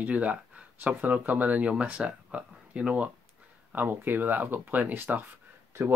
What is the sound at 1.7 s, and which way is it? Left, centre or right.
Speech, centre.